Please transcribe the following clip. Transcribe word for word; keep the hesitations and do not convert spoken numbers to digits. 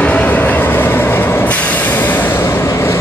(no speech)